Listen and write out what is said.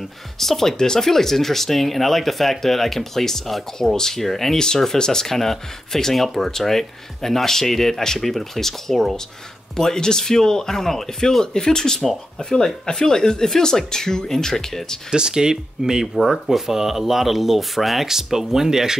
Stuff like this, I feel like it's interesting, and I like the fact that I can place corals here. Any surface that's kind of facing upwards, right, and not shaded, I should be able to place corals. But it just feel, I don't know, it feel too small. I feel like it feels like too intricate. This scape may work with a lot of little frags, but when they actually